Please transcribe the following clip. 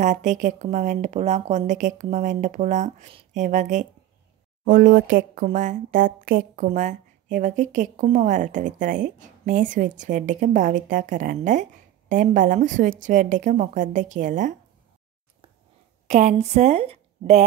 අතේ කැක්කුම වෙන්න පුළුවන්, කොන්දේ කැක්කුම වෙන්න පුළුවන්, ඒ වගේ ඔළුව කැක්කුම, දත් කැක්කුම, ඒ වගේ කැක්කුම වලට විතරයි මේ ස්විච් වර්ඩ් එක භාවිතා කරන්න. දැන් බලමු ස්විච් වර්ඩ් එක මොකක්ද කියලා. Cancel.